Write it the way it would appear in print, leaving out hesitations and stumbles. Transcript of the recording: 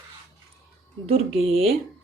ದುರ್ಗೆಯೇ.